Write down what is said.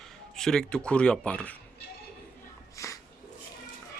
Sürekli kur yapar.